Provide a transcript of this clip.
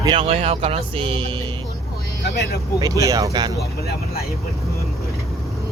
พี่น้องเอ้ย เฮากำลังสิ ไปเที่ยวกัน ท่วมมาแล้วมันไหลเบิดคืน